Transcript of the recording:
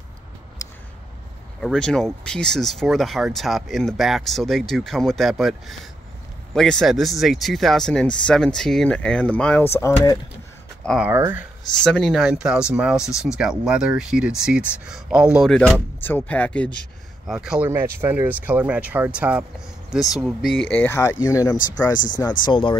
Original pieces for the hardtop in the back, so they do come with that. But like I said, this is a 2017, and the miles on it are 79,000 miles. This one's got leather, heated seats, all loaded up, tow package, color match fenders, color match hardtop. This will be a hot unit. I'm surprised it's not sold already.